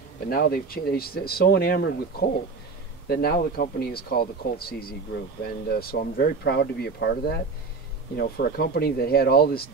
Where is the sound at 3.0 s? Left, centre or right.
Left.